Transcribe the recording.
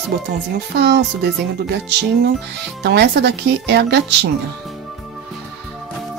Botãozinho falso, desenho do gatinho. Então, essa daqui é a gatinha.